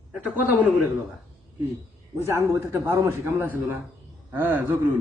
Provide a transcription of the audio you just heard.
একটা কথা মনে পড়ে গেল গা। কি? ওই যে আঙ্গ একটা 12 মাসে কামলা ছিল না? হ্যাঁ, জগরুল।